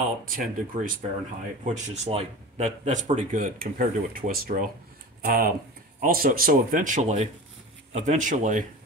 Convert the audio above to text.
10 degrees Fahrenheit, which is like, that's pretty good compared to a twist drill. Also, so eventually,